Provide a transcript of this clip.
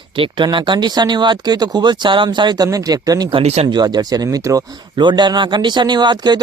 ટ્રેક્ટરના કન્ડિશનની વાત કરીએ તો ખૂબ જ સારામાં સારી તમને ટ્રેક્ટરની કન્ડિશન જોવા જશે. અને મિત્રો, લોડરના કન્ડિશનની વાત કરીએ તો.